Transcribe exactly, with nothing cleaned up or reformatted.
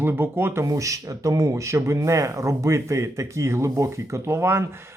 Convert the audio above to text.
Глибоко, тому, тому щоб не робити такий глибокий котлован.